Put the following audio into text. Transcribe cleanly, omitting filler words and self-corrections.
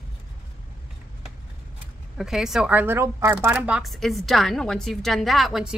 Okay, so our bottom box is done. Once you've done that, once